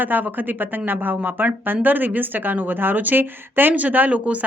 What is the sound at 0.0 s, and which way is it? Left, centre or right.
Speech, right.